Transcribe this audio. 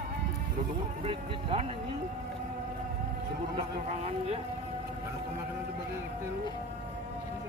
Udah pelit pisan anjing. Sebut sorangan ge. Anu kemarin udah bagi tilu.